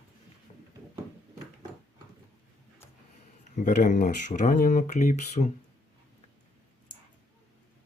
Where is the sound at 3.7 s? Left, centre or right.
Left.